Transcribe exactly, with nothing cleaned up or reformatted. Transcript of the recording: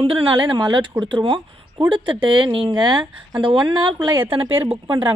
முந்தின நாளே நம்ம அலர்ட் கொடுத்துருவோம். கொடுத்துட்டு நீங்கள் அந்த ஒன் ஹவர்க்குள்ளே எத்தனை பேர் புக் பண்ணுறாங்க.